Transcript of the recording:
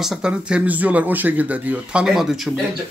Bağırsaklarını temizliyorlar o şekilde diyor. Tanımadığı için bu.